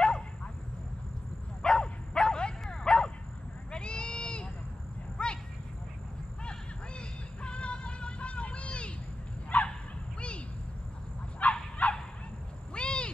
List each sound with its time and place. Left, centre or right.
1.6 s dog: centre
2.7 s bow-wow: centre
3.7 s a sound: left
7.4 s music: left
9.5 s fowl: left
11.4 s bow-wow: left
11.8 s fowl: left
12.7 s owl: left